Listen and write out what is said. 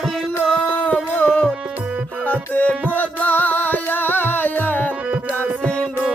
হাতে গোদায়া।